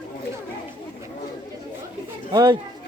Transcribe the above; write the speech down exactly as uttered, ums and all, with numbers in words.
এই।